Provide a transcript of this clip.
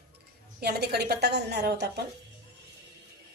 यामध्ये कढीपत्ता घालणार आहोत आपण.